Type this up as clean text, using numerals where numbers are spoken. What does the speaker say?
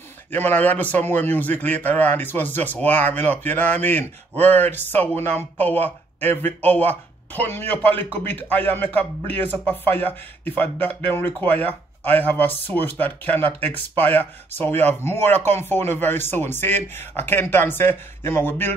Yeah, man, I will do some more music later on. This was just warming up, you know what I mean? Word, sound and power every hour. Turn me up a little bit higher, make a blaze up a fire. If I that them require, I have a source that cannot expire. So we have more to come forward very soon. See, I can't say, yeah, man, we build.